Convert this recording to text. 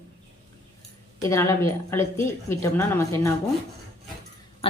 இதனால் அப்படி அழுத்தி விட்டோம்னா நமக்கு என்னாகும்?